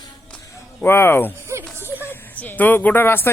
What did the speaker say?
Wow, তো গোটা রাস্তা।